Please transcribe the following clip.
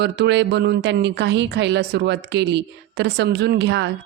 वर्तुळे बनवून त्यांनी काही खायला सुरुवात केली तर समजून घ्या.